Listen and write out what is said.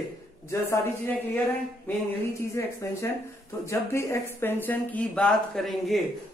जब सारी चीजें क्लियर हैं, मेन यही चीज है एक्सपेंशन। तो जब भी एक्सपेंशन की बात करेंगे।